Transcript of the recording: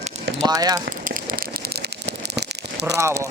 Має право.